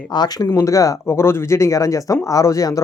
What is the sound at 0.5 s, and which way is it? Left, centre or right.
Speech, left.